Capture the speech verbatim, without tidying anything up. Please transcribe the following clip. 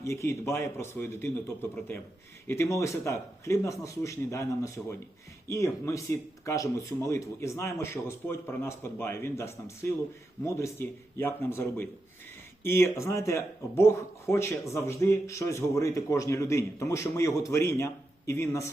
Який дбає про свою дитину, тобто про тебе. І ти молишся так: хліб наш насущний дай нам на сьогодні. І ми всі кажемо цю молитву і знаємо, що Господь про нас подбає. Він дасть нам силу, мудрості, як нам заробити. І знаєте, Бог хоче завжди щось говорити кожній людині, тому що ми його творіння, і Він нас.